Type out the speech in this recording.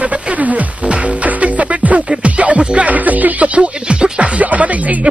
Of an idiot. The streets I've been talking, get always grinding, just keep supporting. Put that shit on my name, ain't.